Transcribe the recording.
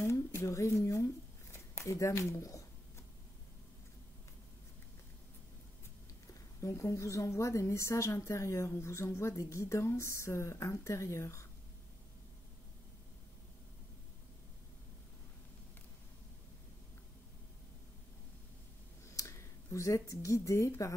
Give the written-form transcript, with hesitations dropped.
De réunion et d'amour. Donc on vous envoie des messages intérieurs, on vous envoie des guidances intérieures. Vous êtes guidé par